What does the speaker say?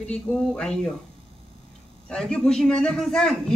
그리고 완료. 자, 여기 보시면은 항상.